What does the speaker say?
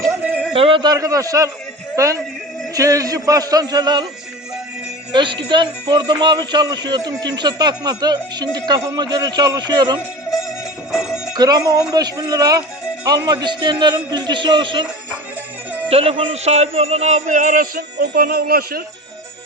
Evet arkadaşlar, ben Çeyizci Baştan Celal. Eskiden bordo mavi çalışıyordum. Kimse takmadı. Şimdi kafama göre çalışıyorum. Gramı 15 bin lira. Almak isteyenlerin bilgisi olsun. Telefonun sahibi olan abi arasın. O bana ulaşır.